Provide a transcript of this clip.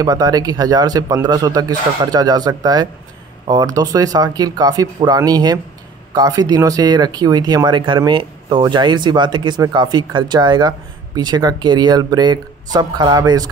बता रहे कि 1000 से 1500 तक इसका खर्चा जा सकता है। और दोस्तों ये साइकिल काफ़ी पुरानी है, काफ़ी दिनों से ये रखी हुई थी हमारे घर में, तो जाहिर सी बात है कि इसमें काफ़ी खर्चा आएगा। पीछे का कैरियर, ब्रेक सब ख़राब है इसका।